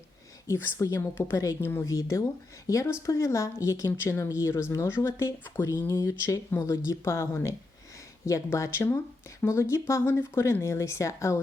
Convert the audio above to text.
І в своєму попередньому відео я розповіла, яким чином її розмножувати, вкорінюючи молоді пагони. Як бачимо, молоді пагони вкоренилися, а